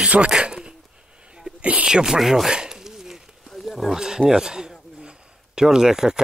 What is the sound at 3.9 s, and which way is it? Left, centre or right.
Wild animals, centre.